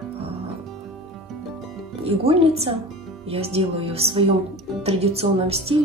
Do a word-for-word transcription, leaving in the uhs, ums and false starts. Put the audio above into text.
Игольница. Я сделаю ее в своем традиционном стиле.